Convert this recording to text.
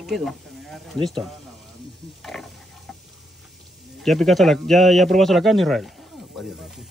Quedó. Listo. ¿Ya picaste ya probaste la carne, Israel? Varias veces.